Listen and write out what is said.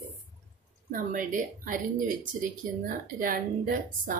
നമ്മുടെ അരിഞ്ഞു വെച്ചിരിക്കുന്ന 2.